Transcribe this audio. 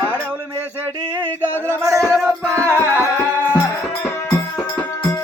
అడవులు మేసేటి గాజుల మడయరమ్మ.